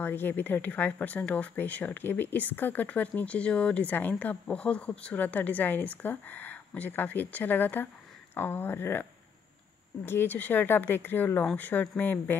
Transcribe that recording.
और ये भी 35% ऑफ पे शर्ट। ये भी इसका कटवर्क नीचे जो डिज़ाइन था बहुत खूबसूरत था, डिज़ाइन इसका मुझे काफ़ी अच्छा लगा था। और ये जो शर्ट आप देख रहे हो लॉन्ग शर्ट में।